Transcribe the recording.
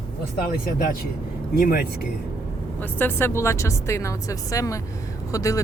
Осталися дачі німецькі. Ось це все була частина. Оце все ми ходили.